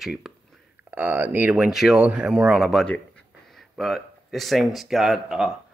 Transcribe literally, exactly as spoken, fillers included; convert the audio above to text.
Cheap. Uh, need a windshield, and we're on a budget. But this thing's got uh,